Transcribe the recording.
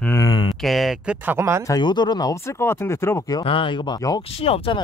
깨끗하구만. 자, 요 돌은 없을 것 같은데 들어볼게요. 아, 이거 봐, 역시 없잖아요.